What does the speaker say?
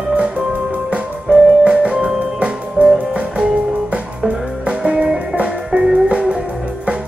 (no speech)